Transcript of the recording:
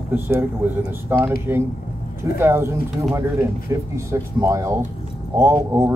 Pacific. It was an astonishing 2,256 miles all over.